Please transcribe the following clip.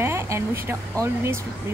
And Murshidah always